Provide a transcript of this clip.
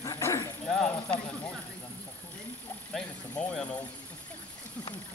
Ja, als dat het mooiste is, dan is dat goed. Nee, dat is te mooi aan ons.